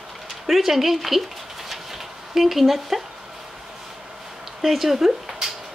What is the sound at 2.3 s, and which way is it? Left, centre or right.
Speech, centre.